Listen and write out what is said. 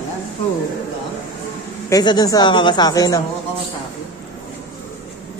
Oo. Kaysa dun sa Kawasaki, no? Oo, Kawasaki.